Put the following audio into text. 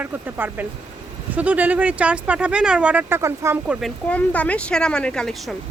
করতে পারবেন। শুধু ডেলিভারি চার্জ পাঠাবেন আর অর্ডারটা কনফার্ম করবেন। কম দামে সেরা মানের কালেকশন।